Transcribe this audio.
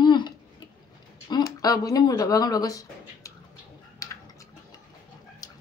Labunya muda banget, bagus.